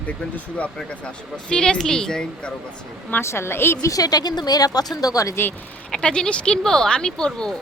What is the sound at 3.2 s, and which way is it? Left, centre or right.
Speech, left.